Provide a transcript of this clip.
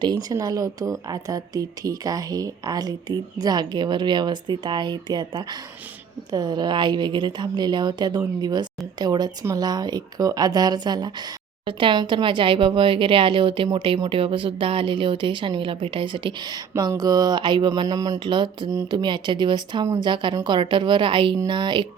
Tension आलं होतं. आता ती ठीक आहे, आली ती जागेवर, व्यवस्थित आहे ती आता. तर आई वगैरे थांबलेल्या होत्या 2 दिवस, तेवढंच मला एक आधार झाला. तर त्यानंतर माझे आईबाबा वगैरे आले होते, मोठे मोठे बाबासुद्धा आलेले होते शान्वीला भेटायसाठी. मग आईबाबांना म्हटलं, तुम्ही आजच्या दिवस थांबून जा, कारण क्वार्टरवर आईंना एक.